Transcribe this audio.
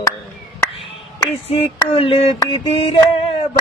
ᱤᱥᱠᱩᱞ ᱜᱤᱫᱽᱨᱟᱹ᱾